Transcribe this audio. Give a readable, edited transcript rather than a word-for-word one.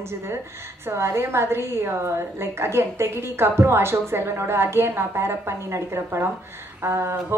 முடிஞ்சுது. ஸோ அதே மாதிரி லைக் அகெயின் தெகிடிக்கு அப்புறம் அசோக் செல்வனோட அகெயின் நான் பேரப் பண்ணி நடிக்கிற படம்.